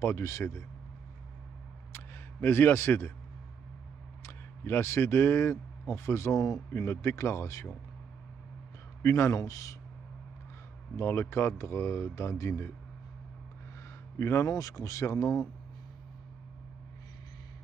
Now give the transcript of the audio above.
Pas dû céder. Mais il a cédé. Il a cédé en faisant une déclaration, une annonce, dans le cadre d'un dîner. Une annonce concernant